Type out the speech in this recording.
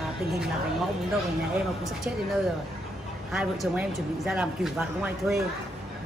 Tình hình là cái ngõ bún đậu của nhà em mà cũng sắp chết đến nơi rồi. Hai vợ chồng em chuẩn bị ra làm cửu vạn không ai thuê.